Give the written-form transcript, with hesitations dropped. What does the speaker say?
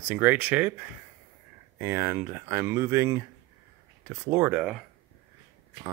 It's in great shape, and I'm moving to Florida.